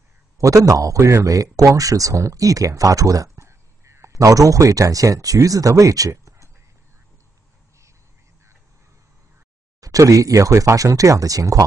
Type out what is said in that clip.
我的脑会认为光是从一点发出的，脑中会展现橘子的位置。这里也会发生这样的情况。